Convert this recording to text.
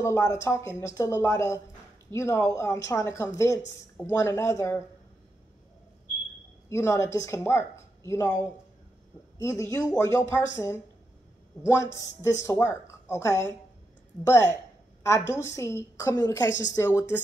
A lot of talking. There's still a lot of, you know, trying to convince one another, you know, that this can work. You know, either you or your person wants this to work, okay? But I do see communication still with this.